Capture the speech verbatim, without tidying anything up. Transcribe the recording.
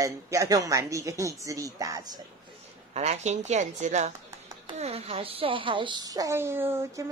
要用蛮力跟意志力达成。好啦，先这样子了。嗯，好帅，好帅哦，这么。